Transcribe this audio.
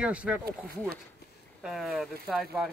Eerst werd opgevoerd. De tijd waar.